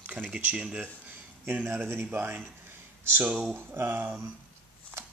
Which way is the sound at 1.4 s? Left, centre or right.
Right.